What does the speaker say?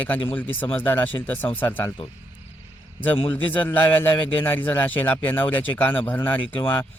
एखादी मुलगी समजदार असेल तर संसार चालतो. जर मुलगी जर लाव्या लाव्या देणारी जर असेल, आपल्या नवऱ्याचे कानं भरणारी किंवा